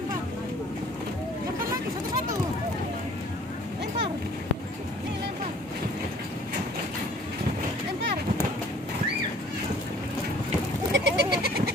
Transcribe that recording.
Lempar lagi satu-satu. Lempar. Nih, lempar. Lempar.